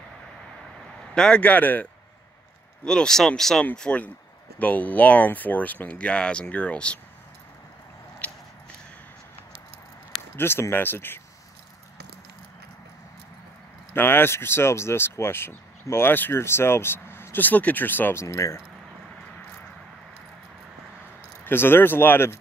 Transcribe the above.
Now I got a little something something for the law enforcement guys and girls. Just a message. Now ask yourselves this question. Well, ask yourselves, just look at yourselves in the mirror. Because there's a lot of